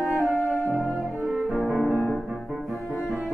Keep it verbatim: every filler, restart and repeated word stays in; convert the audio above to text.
(no speech)